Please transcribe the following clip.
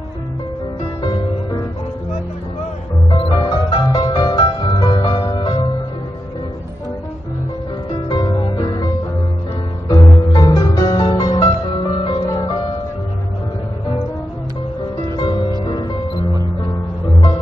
(no speech)